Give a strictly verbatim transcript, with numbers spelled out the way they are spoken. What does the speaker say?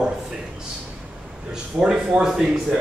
Things. There's forty-four things that